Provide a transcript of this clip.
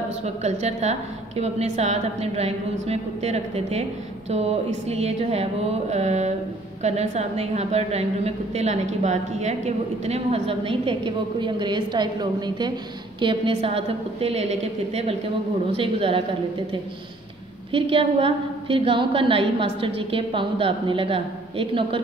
उस वक्त कल्चर था कि वो अपने साथ अपने ड्राइंग रूम्स में कुत्ते रखते थे, तो इसलिए जो है वो कर्नल साहब ने यहाँ पर ड्राइंग रूम में कुत्ते लाने की बात की है कि वो इतने मुहज़्ज़ब नहीं थे कि वो कोई अंग्रेज़ टाइप लोग नहीं थे कि अपने साथ कुत्ते ले लेके फिरते, बल्कि वो घोड़ों से ही गुजारा कर लेते थे। फिर क्या हुआ? फिर गांव का नाई मास्टर जी के पाँव दाबने लगा। एक नौकर।